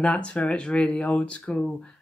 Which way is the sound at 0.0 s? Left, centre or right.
Centre.